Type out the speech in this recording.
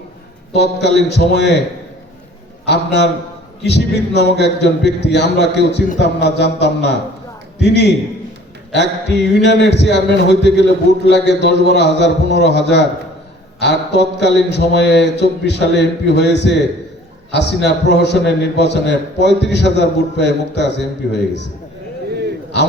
তৎকালীন সময়ে আপনার কৃষিবিদ নামক একজন ব্যক্তি, আমরা কেউ চিনতাম না, জানতাম না, তিনি একটি ইউনিয়নের চেয়ারম্যান হইতে গেলে ভোট লাগে 10-12 হাজার, 15 হাজার। আর তৎকালীন সময়ে 24 সালে এমপি হয়েছে, হাসিনা প্রহসনের নির্বাচনে 35,000 ভোট পেয়ে মুক্তাগাছা এমপি হয়ে গেছে।